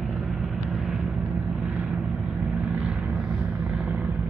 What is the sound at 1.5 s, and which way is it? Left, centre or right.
Vehicle, right.